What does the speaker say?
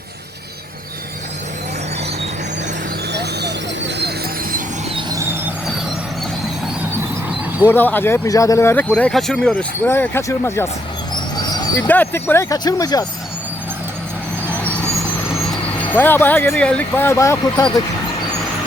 Burada acayip mücadele verdik. Burayı kaçırmıyoruz. Burayı kaçırmayacağız. İddia ettik, burayı kaçırmayacağız. Baya baya geri geldik. Baya baya kurtardık.